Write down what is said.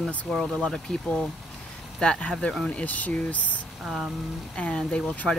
In this world, a lot of people that have their own issues, and they will try to